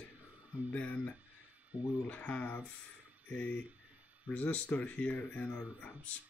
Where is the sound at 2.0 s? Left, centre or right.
Left.